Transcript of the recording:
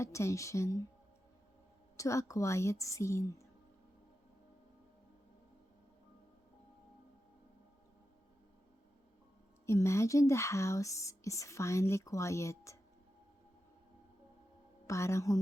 Attention to a quiet scene. Imagine the house is finally quiet. Parang